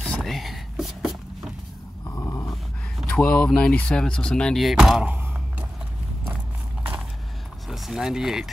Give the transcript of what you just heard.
Say 1297, so it's a 98 model. So it's a 98.